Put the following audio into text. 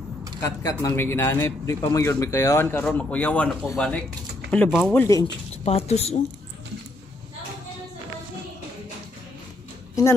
Kat-kat man may ginanip, di pa man yun may kayawan karon makuyawan na po balik. Wala, bawal di ang sapatos. Oh.